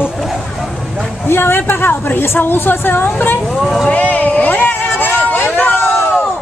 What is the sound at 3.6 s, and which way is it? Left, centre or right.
Speech, centre.